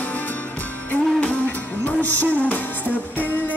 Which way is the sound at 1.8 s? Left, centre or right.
Left.